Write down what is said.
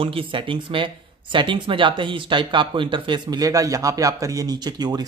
की सेटिंग्स में जाते ही इस टाइप का आपको इंटरफेस मिलेगा। यहाँ पे आप करिए नीचे की ओर।